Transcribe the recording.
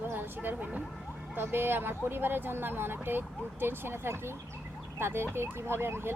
অবহেলার শিকার হইনি। তবে আমার পরিবারের জন্য আমি অনেকটাই টেনশনে থাকি, তাদেরকে কিভাবে আমি হেল্প।